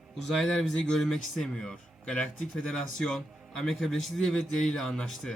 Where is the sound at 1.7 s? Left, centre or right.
Left.